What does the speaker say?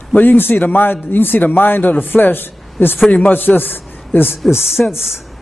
But you can see the mind. You can see the mind of the flesh is pretty much just is sense.